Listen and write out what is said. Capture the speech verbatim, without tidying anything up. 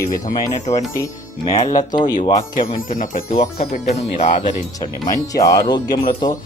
ఈ విధమైనటువంటి మేళ్లతో ఈ వాక్యం వింటున్న ప్రతి ఒక్క బిడ్డను మీరు ఆదరించండి. మంచి ఆరోగ్యములతో.